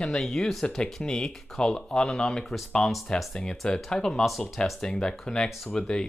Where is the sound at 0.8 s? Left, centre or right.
Left.